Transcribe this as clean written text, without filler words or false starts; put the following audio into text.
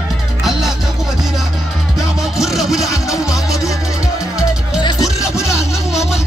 Allah kai ku Madina. Dama kun rabu da Annabi Muhammadu, kun rabu da Annabi Muhammadu.